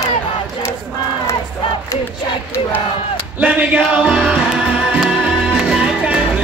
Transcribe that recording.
I just might stop to check you out. Let me go on.